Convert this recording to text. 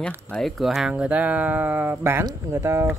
Nhá. Đấy, cửa hàng người ta bán, người ta.